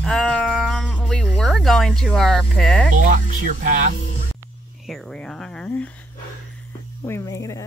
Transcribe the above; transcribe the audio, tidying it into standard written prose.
We were going to our pick. Blocks your path. Here we are. We made it.